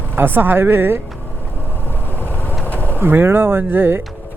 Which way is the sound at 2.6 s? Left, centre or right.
Left.